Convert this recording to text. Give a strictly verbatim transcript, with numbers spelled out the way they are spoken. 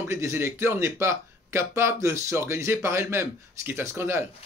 des électeurs n'est pas capable de s'organiser par elle-même, ce qui est un scandale.